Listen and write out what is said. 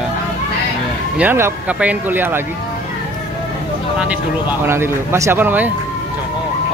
Jangan nggak kepengen kuliah lagi? Nanti dulu, Pak. Oh, nanti dulu. Mas siapa namanya? Joko.